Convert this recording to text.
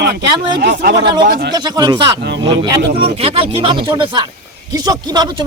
কেন এই বিশৃঙ্খলটা লোকে জিজ্ঞাসা করেন স্যার, এতগুলো খেতাল কিভাবে চলবে স্যার? কৃষক কিভাবে চলবে?